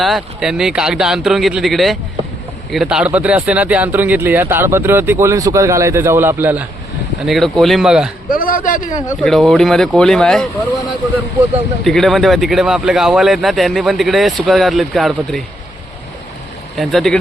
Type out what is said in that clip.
त्यांनी कागद अंतरून घेतली तिकडे. इकडे ताडपत्री असते ना, ती अंतरून घेतली. या ताडपत्रीवरती कोलिम सुकत घालायचं जाऊला आपल्याला. आणि इकडे कोलिम बघा, इकडे होडीमध्ये कोलिम आहे. तिकडे पण तेव्हा तिकडे पण आपल्या गावाला आहेत ना, त्यांनी पण तिकडे सुकत घातलेत ताडपत्री त्यांचा तिकडे.